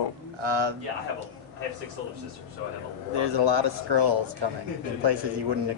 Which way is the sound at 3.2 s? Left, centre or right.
Right.